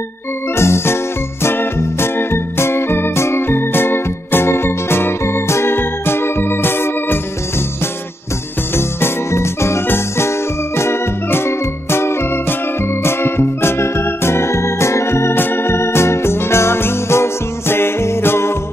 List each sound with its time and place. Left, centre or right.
0.6 s music: left